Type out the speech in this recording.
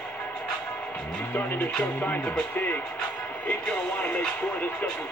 He's starting to show signs of fatigue. He's going to want to make sure this doesn't.